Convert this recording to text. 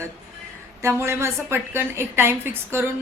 त्यामुळे मग असं पटकन एक टाईम फिक्स करून.